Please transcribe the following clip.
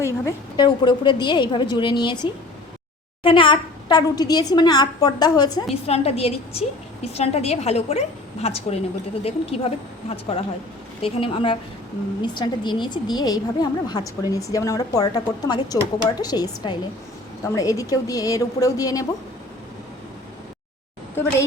এইভাবে এটার উপরে উপরে দিয়ে এইভাবে জুড়ে নিয়েছি। এখানে 8টা রুটি দিয়েছি, মানে 8 পর্দা হয়েছে। মিশ্রণটা দিয়ে দিচ্ছি, মিশ্রণটা দিয়ে ভালো করে ভাঁজ করে নেব। তো দেখুন কীভাবে ভাঁজ করা হয়। তো এখানে আমরা মিশ্রণটা দিয়ে নিয়েছি, দিয়ে এইভাবে আমরা ভাঁজ করে নিয়েছি, যেমন আমরা পরোটা করতাম আগে চৌকো পরোটা, সেই স্টাইলে। তো আমরা এদিকেও দিয়ে এর উপরেও দিয়ে নেব। তো এবার এই